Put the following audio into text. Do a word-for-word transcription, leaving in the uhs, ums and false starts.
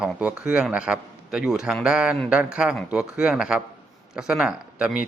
ของตัวเครื่องนะครับ จะอยู่ทางด้านด้านข้างของตัวเครื่องนะครับ ลักษณะจะมี